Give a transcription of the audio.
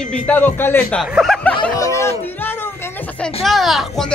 Invitado Caleta. Tiraron en esas entradas cuando